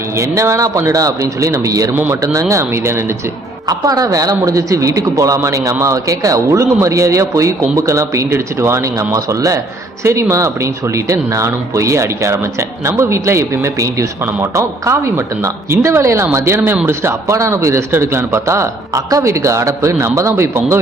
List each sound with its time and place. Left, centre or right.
0.2 s speech: right
1.9 s speech: right
3.7 s speech: right
10.0 s speech: right